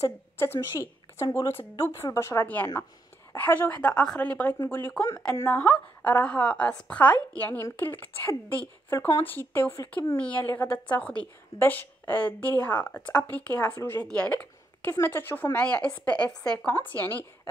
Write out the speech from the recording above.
تتمشي، تنقولوا تذوب في البشرة ديالنا. حاجة وحده أخرى اللي بغيت نقول لكم انها راها سبراي، يعني يمكن لك تحدي في ال quantité وفي الكمية اللي غادا تاخدي باش ديريها ت appliquer ها في الوجه ديالك. كيف ما تتشوفوا معايا SPF 50، يعني.